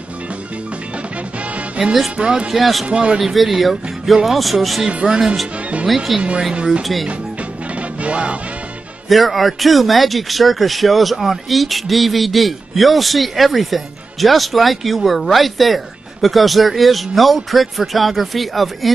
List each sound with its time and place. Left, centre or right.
1.8 s speech: right
2.5 s speech: centre
2.9 s speech: right
3.3 s speech: centre
4.8 s speech: right
6.1 s speech: centre
6.5 s speech: right
6.8 s speech: centre
8.0 s music: right
9.1 s speech: centre